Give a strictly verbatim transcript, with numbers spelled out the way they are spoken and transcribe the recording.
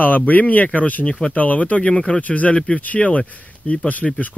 Бы. И мне, короче, не хватало. В итоге мы, короче, взяли пивчелы и пошли пешком.